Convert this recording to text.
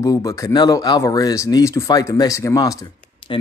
But Canelo Alvarez needs to fight the Mexican monster. And